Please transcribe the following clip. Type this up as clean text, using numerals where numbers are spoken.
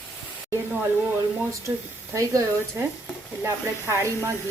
નારિયેળનો હલવો almost થઈ ગયો છે, એટલે આપણે થાળીમાં ઘી.